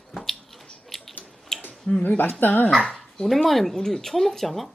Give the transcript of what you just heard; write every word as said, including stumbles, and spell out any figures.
음, 여기 맛있다. 오랜만에 우리 처음 먹지 않아?